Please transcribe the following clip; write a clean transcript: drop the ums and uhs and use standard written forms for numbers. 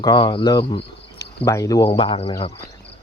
ก็เริ่ม ใบร่วงบ้างนะครับ